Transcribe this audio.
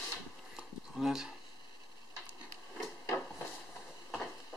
So net.